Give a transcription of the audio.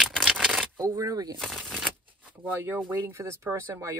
Over and over again. While you're waiting for this person, while